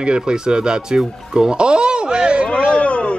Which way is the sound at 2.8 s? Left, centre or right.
Left.